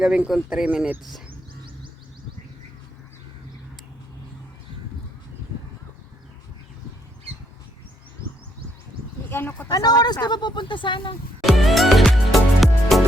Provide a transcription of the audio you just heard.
Gawin kong 3 minutes. Ano ko to sa WhatsApp. Ano oras ka ba pupunta sa ano?